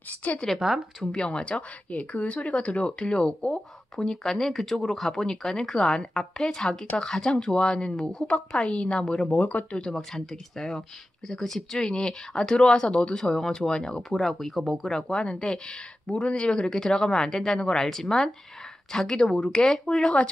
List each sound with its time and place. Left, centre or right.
0.2 s speech: left
0.6 s speech: centre
1.1 s speech: left
3.9 s a woman's voice: centre
9.8 s a woman's voice: centre
14.1 s a woman's voice: centre
16.1 s a woman's voice: left